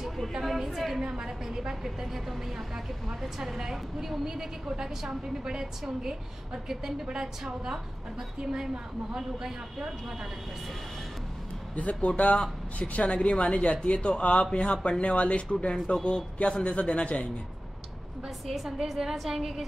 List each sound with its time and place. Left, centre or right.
0.0 s a woman's voice: centre
1.0 s a woman's voice: centre
11.7 s speech: left
18.7 s a woman's voice: centre